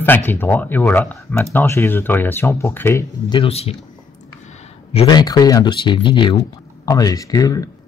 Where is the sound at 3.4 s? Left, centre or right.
Left.